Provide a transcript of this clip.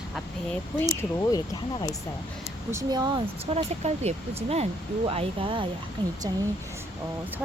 앞에 포인트로 이렇게 하나가 있어요. 보시면 설화 색깔도 예쁘지만 이 아이가 약간 입장이